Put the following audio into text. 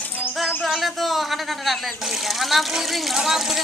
ᱫᱟᱜ ᱫᱚ ᱟᱞᱮ ᱫᱚ ᱦᱟᱸᱰᱮ ᱱᱟᱰᱮᱱᱟᱜ ᱞᱮ ᱟᱹᱜᱩᱭᱮᱫᱼᱟ, ᱦᱟᱱᱟ ᱵᱳᱭᱨᱤᱝ ᱱᱟᱣᱟ ᱵᱳᱭᱨᱤᱝ᱾